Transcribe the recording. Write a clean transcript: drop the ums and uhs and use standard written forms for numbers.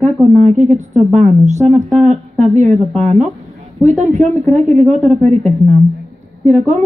Κονάκια για τους τσομπάνους, σαν αυτά τα δύο εδώ πάνω, που ήταν πιο μικρά και λιγότερο περίτεχνα. Τη.